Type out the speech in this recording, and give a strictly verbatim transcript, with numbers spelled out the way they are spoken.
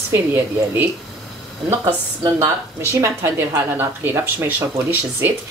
السفيريه ديالي نقص للنار، ماشي معناتها نديرها على نار قليله باش ما يشربوليش الزيت.